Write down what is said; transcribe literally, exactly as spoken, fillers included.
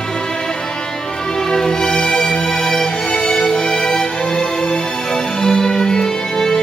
(no speech)